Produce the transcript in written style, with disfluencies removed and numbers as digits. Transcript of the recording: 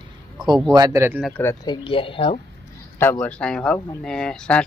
ખૂબ વાદળ જ નકરા થઈ ગયા છે હાવ, ટાબર સાયો હાવ અને.